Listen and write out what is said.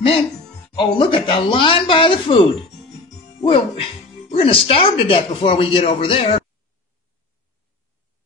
Man, oh, look at the line by the food. Well, we're going to starve to death before we get over there.